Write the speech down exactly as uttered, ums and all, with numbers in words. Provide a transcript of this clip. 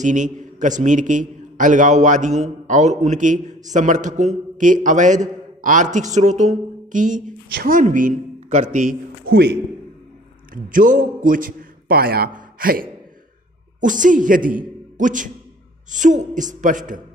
ने कश्मीर के अलगाववादियों और उनके समर्थकों के अवैध आर्थिक स्रोतों की छानबीन करते हुए जो कुछ पाया है, उससे यदि कुछ सुस्पष्ट।